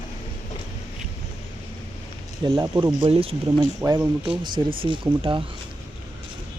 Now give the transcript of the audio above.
ಯಲ್ಲಾಪುರ, ಹುಬ್ಬಳ್ಳಿ, ಸುಬ್ರಹ್ಮಣ್ಯ, ವಯ ಬಂದ್ಬಿಟ್ಟು ಸಿರಸಿ, ಕುಮಟಾ.